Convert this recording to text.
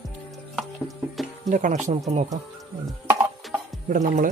ഇതിന്റെ കണക്ഷൻ നമുക്ക് നോക്കാം. ഇവിടെ നമ്മൾ